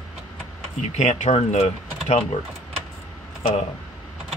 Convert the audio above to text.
You can't turn the tumbler.